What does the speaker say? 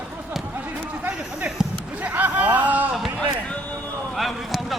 다시 그렇지, 사이드 반대. 그렇지, 아하. 아, 왜 이래. 아, 우리.